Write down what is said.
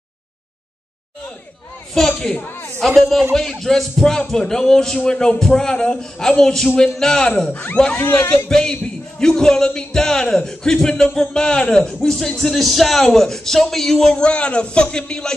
Fuck it. I'm on my way, dressed proper. Don't want you in no Prada. I want you in Nada. Rock you like a baby. You calling me Donna. Creeping the Ramada. We straight to the shower. Show me you a rider. Fucking me like.